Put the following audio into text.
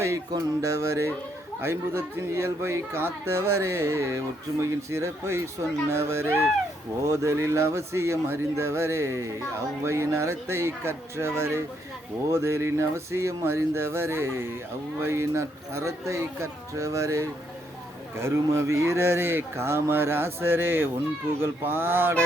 கொண்டவரே, ஐம்பூதத்தின் இயல்பை காத்தவரே, ஒற்றுமையின் சிறப்பை சொன்னவரே, ஓதலில் அவசியம் அறிந்தவரே, ஔவையின் அறத்தை கற்றவரே, ஓதலின் அவசியம் அறிந்தவரே, ஔவையின் அறத்தை கற்றவரே, கரும வீரரே காமராசரே, உன் புகழ் பாட.